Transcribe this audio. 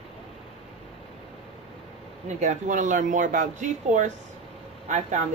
And again, if you want to learn more about G-force, I found